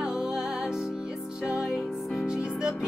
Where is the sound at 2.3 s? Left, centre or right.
Centre.